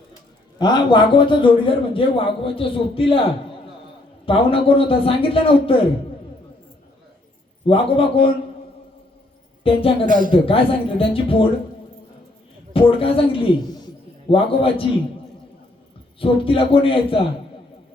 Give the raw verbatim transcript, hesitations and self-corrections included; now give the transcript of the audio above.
हा, वाघोबाचा जोडीदार म्हणजे वाघोबाच्या सोबतीला पाहुणा कोण होता? सांगितलं ना उत्तर. वाघोबा कोण? त्यांच्या अंगात आलतं. काय सांगितलं? त्यांची फोड. फोड काय सांगितली वाघोबाची? सोबतीला कोण यायचा?